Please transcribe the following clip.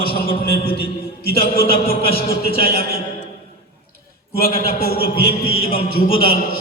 সংগঠনের প্রতি কৃতজ্ঞতা প্রকাশ করতে চাই আমি কুয়াকাটা পৌর বিএনপি এবং যুবদল।